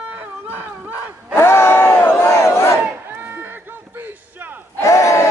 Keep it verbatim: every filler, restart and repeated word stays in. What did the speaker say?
Hey, ole, ole!